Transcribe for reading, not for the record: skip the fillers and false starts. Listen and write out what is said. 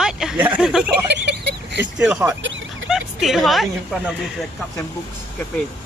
Yeah, it's hot. It's still hot. Still hot? In front of this Cups and Books Cafe.